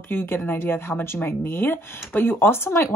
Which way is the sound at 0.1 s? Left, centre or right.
Left.